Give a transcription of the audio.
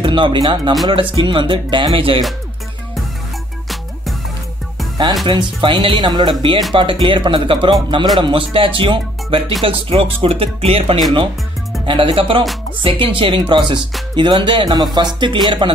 இருந்தோம் அப்படின்னா நம்மளோட ஸ்கின் வந்து டேமேஜ் ஆயிரும். And friends, finally நம்மளோட பியர்ட் பார்ட்டை கிளியர் பண்ணதுக்கப்புறம் நம்மளோட மொஸ்டாச்சியும் வெர்டிக்கல் ஸ்ட்ரோக்ஸ் கொடுத்து கிளியர் பண்ணிடணும். அண்ட் அதுக்கப்புறம் second shaving process. இது வந்து நம்ம ஃபர்ஸ்ட் கிளியர் பண்ண.